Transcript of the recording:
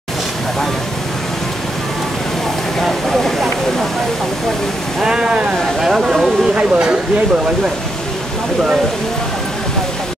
แล้วเดี๋ยวพี่ให้เบอร์ไว้ด้วย ให้เบอร์